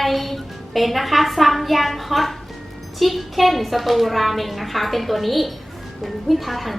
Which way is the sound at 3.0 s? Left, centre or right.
Centre.